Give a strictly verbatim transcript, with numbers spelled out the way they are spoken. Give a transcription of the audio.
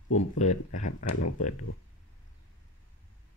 ปุ่มเปิดนะครับอ่ะลองเปิดดู